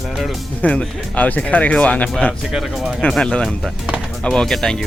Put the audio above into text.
ആവശ്യക്കാരൊക്കെ വാങ്ങണ്ട. ആവശ്യക്കാരൊക്കെ വാങ്ങാം. നല്ലതാണ് കേട്ടോ. അപ്പോൾ okay, thank you.